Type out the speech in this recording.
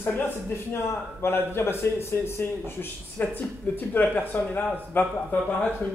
Serait bien, c'est de définir, voilà, de dire, bah, c'est le type de la personne, et là va apparaître.